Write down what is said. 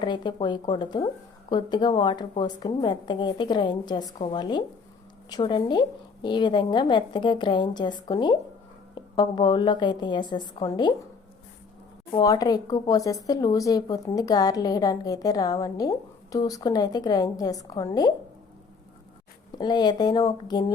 అయితే పోయకూడదు, కొద్దిగా వాటర్ పోసుకుని మెత్తగా అయితే గ్రైండ్ చేసుకోవాలి. చూడండి, ఈ విధంగా మెత్తగా గ్రైండ్ చేసుకుని ఒక బౌల్లోకి అయితే వేసేసుకోండి. వాటర్ ఎక్కువ పోసేస్తే లూజ్ అయిపోతుంది, గారెలు వేయడానికి అయితే రావండి. చూసుకుని అయితే గ్రైండ్ చేసుకోండి. ఇలా ఏదైనా ఒక గిన్నె.